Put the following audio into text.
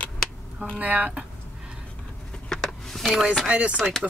on that. Anyways, I just like the